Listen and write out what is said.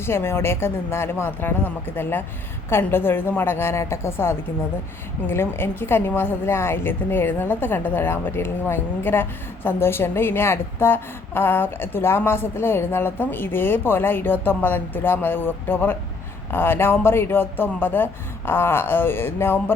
ക്ഷമയോടെയൊക്കെ നിന്നാൽ മാത്രമാണ് നമുക്കിതെല്ലാം കണ്ടു തൊഴുത് മടങ്ങാനായിട്ടൊക്കെ സാധിക്കുന്നത്. എങ്കിലും എനിക്ക് കന്നിമാസത്തിലെ ആയില്യത്തിന്റെ എഴുന്നള്ളത്ത് കണ്ടു തൊഴാൻ പറ്റിയില്ലെങ്കിൽ ഭയങ്കര സന്തോഷമുണ്ട്. ഇനി അടുത്ത തുലാമാസത്തിലെ എഴുന്നള്ളത്തും ഇതേപോലെ 29 October November 29 November.